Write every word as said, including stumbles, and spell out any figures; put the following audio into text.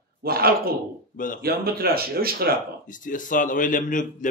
وحلقه. یان بتراشي ئەوش خراپە. استئصال ئەوەی لە منو.